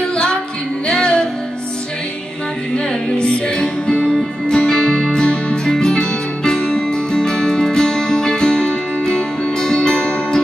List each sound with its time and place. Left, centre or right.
0.1 s music: centre
3.2 s music: left
4.0 s music: centre
4.5 s music: centre